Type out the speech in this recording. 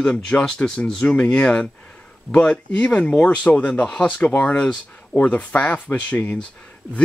Them justice in zooming in, but even more so than the Husqvarnas or the Pfaff machines,